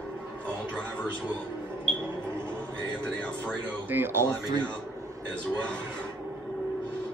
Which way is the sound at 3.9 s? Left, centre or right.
Right.